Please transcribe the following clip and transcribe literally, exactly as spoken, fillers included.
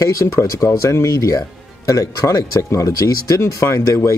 Protocols and media. Electronic technologies didn't find their way.